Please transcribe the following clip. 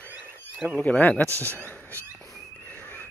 Have a look at that. That's